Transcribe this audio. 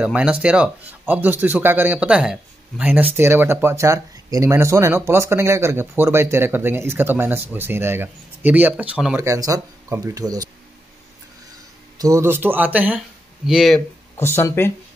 -13। अब दोस्तों इसको क्या करेंगे पता है, -13/4 यानी -1 है ना, प्लस करने के लिए क्या करेंगे 4/13 कर देंगे, इसका तो माइनस वैसे ही रहेगा। ये भी आपका 6 नंबर का आंसर कंप्लीट हुआ दोस्तों। तो दोस्तों आते हैं ये क्वेश्चन पे।